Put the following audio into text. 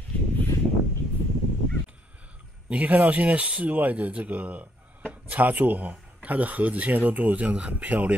你可以看到现在室外的这个插座哈，它的盒子现在都做的这样子很漂亮。